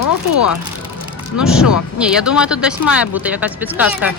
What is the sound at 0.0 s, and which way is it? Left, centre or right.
Speech, left.